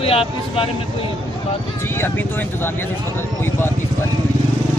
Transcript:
कोई आप इस बारे में कोई बात? जी, अभी तो इंतज़ामिया से इस वक्त कोई बात नहीं इस बारे में हुई।